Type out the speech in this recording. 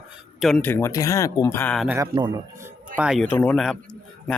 จนถึงวันที่ 5 กุมภานะครับโน่นป้ายอยู่ตรงนู้นนะครับ